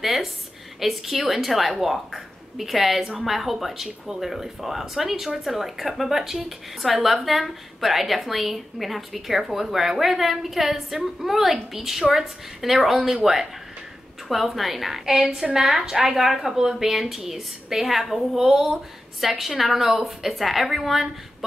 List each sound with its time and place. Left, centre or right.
0.0 s a woman's voice: centre
15.1 s a woman's voice: right
15.5 s a woman's voice: centre